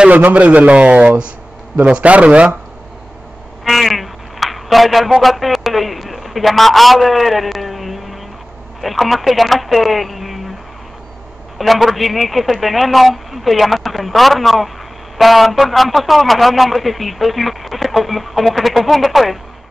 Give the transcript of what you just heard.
Los nombres de los carros, ¿verdad? O sea, ya el Bugatti se llama Ader, ¿cómo se llama este? El Lamborghini, que es el Veneno, se llama su entorno. O sea, han puesto demasiados nombres y así, entonces como que se confunde, pues.